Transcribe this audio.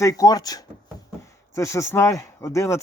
Цей корч, це шеснарь 11.